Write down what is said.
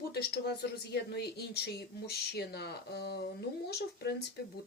Бути, що вас роз'єднує інший мужчина, ну, може, в принципі, бути.